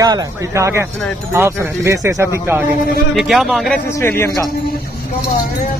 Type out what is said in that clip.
क्या हाल है? ठीक ठाक है? आप सुनाएं, तबीयत से सब ठीक ठाक है? ये क्या मांग रहे हैं ऑस्ट्रेलियन का? मांग रहे हैं।